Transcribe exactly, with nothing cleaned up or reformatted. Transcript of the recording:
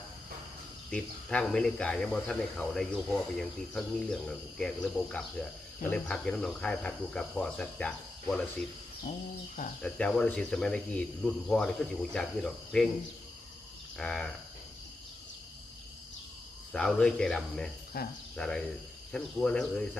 ติดทางอเมริกายังบ่ทันได้เข้าได้อยู่เพราะว่าเป็นหยังติดเขามีเรื่องกันแกก็เลยบ่กลับเถอะก็เลยพักอยู่น้ำหนองคายพักอยู่กับพ่อสัจจะวรสิทธิ์ โอ้ค่ะ สัจจะวรสิทธิ์สมัยตะกี้รุ่นพ่อนี่ก็สิฮู้จักอยู่ดอกเพลงอ่า สาวเลยใจดำไหม ค่ะ อะไรฉันกลัวแล้วเอ่ย